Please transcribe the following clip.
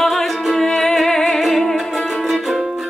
May.